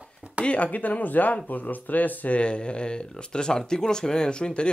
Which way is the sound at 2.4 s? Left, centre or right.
Left.